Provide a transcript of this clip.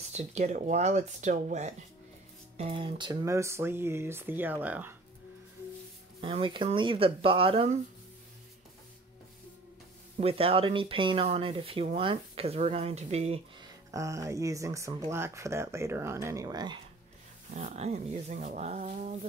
To get it while it's still wet and to mostly use the yellow. And we can leave the bottom without any paint on it if you want, because we're going to be using some black for that later on anyway. Now, I am using a lot of